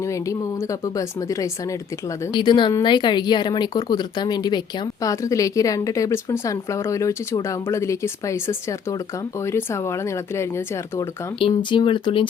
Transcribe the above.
വേണ്ടി 3 കപ്പ് ബസ്മതി റൈസാണ് എടുത്തിട്ടുള്ളത്. ഇത് നന്നായി കഴുകി അരമണിക്കൂർ കുതിർത്താൻ വേണ്ടി വെക്കാം. പാത്രത്തിലേക്ക് 2 table spoon sunflower oil ഒഴിച്ച് ചൂടാകുമ്പോൾ അതിലേക്ക് സ്പൈസസ് ചേർത്ത് കൊടുക്കാം. ഒരു സവാള നീളത്തിൽ അരിഞ്ഞത് ചേർത്ത് കൊടുക്കാം. ഇഞ്ചിയും വെളുത്തുള്ളിയും.